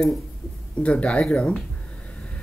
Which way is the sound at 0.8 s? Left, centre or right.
Centre.